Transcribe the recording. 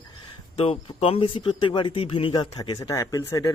তো কম বেশি প্রত্যেক বাড়িতেই ভিনিগার থাকে, সেটা অ্যাপেল সাইডার।